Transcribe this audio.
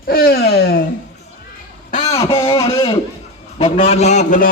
เออ อ้าวโหนี่ บอกนอนรอกูรอ